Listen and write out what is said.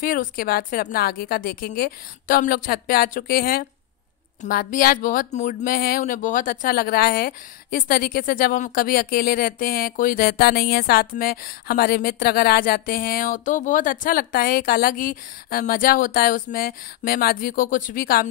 फिर उसके बाद फिर अपना आगे का देखेंगे। तो हम लोग छत पे आ चुके हैं। माधवी आज बहुत मूड में है, उन्हें बहुत अच्छा लग रहा है। इस तरीके से जब हम कभी अकेले रहते हैं, कोई रहता नहीं है साथ में, हमारे मित्र अगर आ जाते हैं तो बहुत अच्छा लगता है, एक अलग ही मज़ा होता है उसमें। मैं माधवी को कुछ भी काम